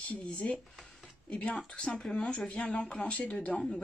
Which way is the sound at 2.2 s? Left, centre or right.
Left.